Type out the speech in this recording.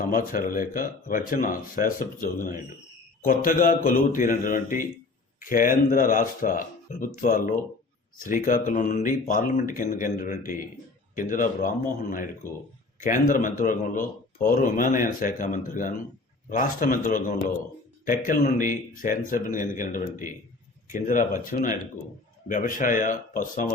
సమాచార లేఖ రచన శాసపు జోగినాయుడు. కొత్తగా కొలువు తీరినటువంటి కేంద్ర రాష్ట్ర ప్రభుత్వాల్లో శ్రీకాకుళం నుండి పార్లమెంటుకి ఎన్నికైనటువంటి కింజరాపు రామ్మోహన్ నాయుడుకు కేంద్ర మంత్రివర్గంలో పౌర విమానయాన శాఖ మంత్రిగాను, రాష్ట్ర మంత్రివర్గంలో టెక్కలి నుండి శాసనసభ్యునిగా ఎన్నికైనటువంటి కింజరాపు అచ్చెన్నాయుడుకు వ్యవసాయ, పశుసంవర్ధక.